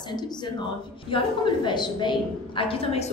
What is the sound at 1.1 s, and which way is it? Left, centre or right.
A woman's voice, centre.